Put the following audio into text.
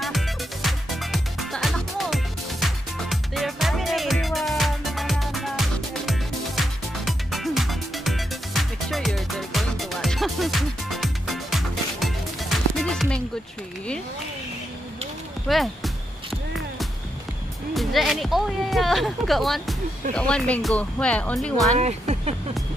Sa anak mo. To your family. Everyone, mga anak. Make sure they're going to watch. This is mango tree. Where? Is there any? Oh yeah. Got one. Got one mango. Where? Only one?